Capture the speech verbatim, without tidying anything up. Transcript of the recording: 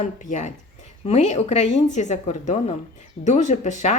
П'ять. Ми, українці за кордоном, дуже пишаємося.